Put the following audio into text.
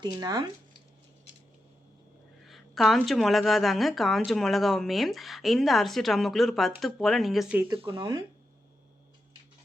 பார்த்தீங்கன்னா காஞ்ச மிளகா தாங்க. காஞ்ச மிளகாவுமே இந்த அரிசி ட்ரம்முக்குள்ளே ஒரு 10 போல் நீங்கள் சேர்த்துக்கணும்.